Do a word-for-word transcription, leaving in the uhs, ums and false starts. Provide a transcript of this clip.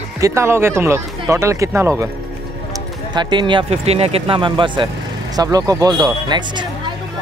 कितना लोग है तुम लोग टोटल? कितना लोग है? थर्टीन या फिफ्टीन या कितना मेंबर्स है? सब लोग को बोल दो। नेक्स्ट।